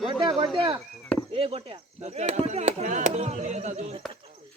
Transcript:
गोट्या गोट्या. ए गोट्या. दोन.